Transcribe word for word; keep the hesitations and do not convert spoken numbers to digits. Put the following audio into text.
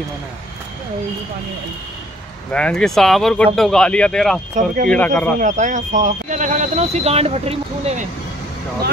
भैंस की सांप और गुड्डो गालियां तेरा कीड़ा कर रहा। रखा था ना उसकी गांड फट रही खूने में।